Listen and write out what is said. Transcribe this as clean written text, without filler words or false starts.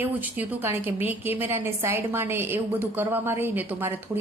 એવું જ થયું હતું, કારણ કે મેં કેમેરાને સાઈડમાં ને એવું બધું કરવામાં રહીને તો મારે થોડી.